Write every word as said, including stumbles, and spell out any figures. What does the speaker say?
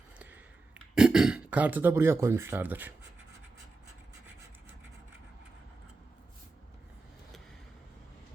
Kartı da buraya koymuşlardır.